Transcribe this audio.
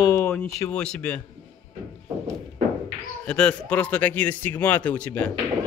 О, ничего себе. Это просто какие-то стигматы у тебя.